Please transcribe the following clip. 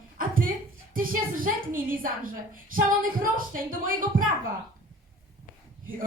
A ty? Ty się zrzeknij, Lizandrze, szalonych roszczeń do mojego prawa. I